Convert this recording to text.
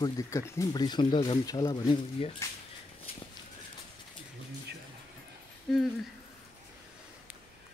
कोई दिक्कत नहीं, बड़ी सुंदर धर्मशाला बनी हुई है।